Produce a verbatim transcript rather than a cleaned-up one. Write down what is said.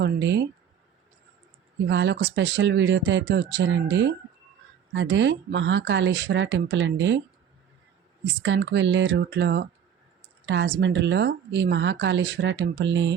అండి. ఇవాళ ఒక స్పెషల్ వీడియోతో అయితే వచ్చానండి. అదే మహాకాళేశ్వర టెంపుల్ అండి. ఇస్కాన్కి వెళ్ళే రూట్లో రాజమండ్రిలో ఈ మహాకాళేశ్వర టెంపుల్ని.